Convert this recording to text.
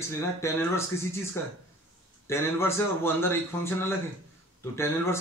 लेना, tan inverse किसी चीज का है, टेन इनवर्स है और वो अंदर एक फंक्शन अलग है, तो टेन इनवर्स।